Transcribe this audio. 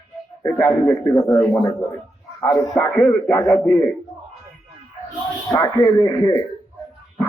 এটা আমি ব্যক্তিগতভাবে মনে করি। আর তাকে জায়গা দিয়ে, তাকে রেখে।